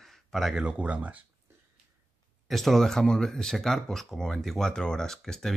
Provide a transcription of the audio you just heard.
para que lo cubra más. Esto lo dejamos secar pues como 24 horas, que esté